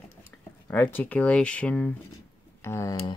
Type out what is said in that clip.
Articulation.